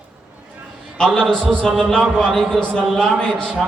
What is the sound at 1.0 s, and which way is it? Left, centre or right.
A man's voice, centre.